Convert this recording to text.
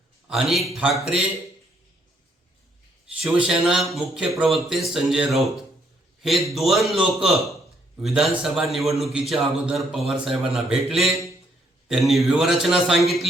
आणि ठाकरे शिवसेना मुख्य प्रवक्ते संजय राऊत हे दोन लोक विधानसभा निवडणुकीच्या अगोदर पवार साहेबांना भेटले, त्यांनी व्यूहरचना सांगितली.